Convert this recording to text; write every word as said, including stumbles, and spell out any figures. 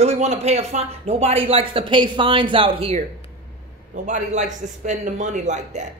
Really want to pay a fine? Nobody likes to pay fines out here. Nobody likes to spend the money like that.